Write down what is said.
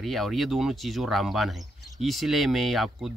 और ये दोनों चीज़ों रामबाण है, इसलिए मैं आपको।